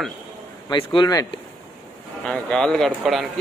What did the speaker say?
My school mate. కాళ్ళు కడుక్కోవడానికి.